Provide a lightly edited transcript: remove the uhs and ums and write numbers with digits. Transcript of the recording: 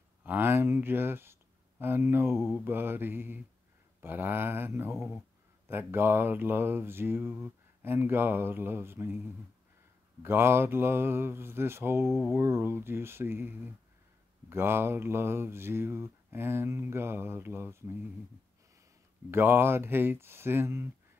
I'm just a nobody, but I know that God loves you and God loves me. God loves this whole world, you see. God loves you and God loves me. God hates sin.